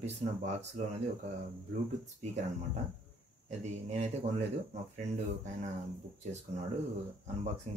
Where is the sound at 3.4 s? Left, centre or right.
Right.